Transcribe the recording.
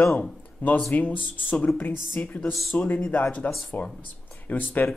Então, nós vimos sobre o princípio da solenidade das formas. Eu espero